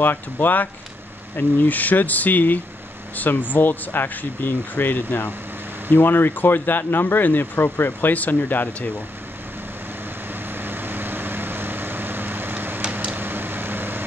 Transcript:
Black to black, and you should see some volts actually being created now. You want to record that number in the appropriate place on your data table.